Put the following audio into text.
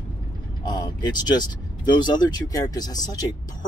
It's just those other two characters have such a